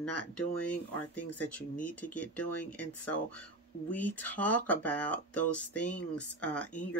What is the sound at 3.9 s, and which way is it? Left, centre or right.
Speech, centre.